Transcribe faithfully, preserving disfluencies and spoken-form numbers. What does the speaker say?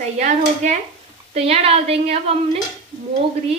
तैयार हो गया है। तो यहाँ डाल देंगे अब हमने मोगरी।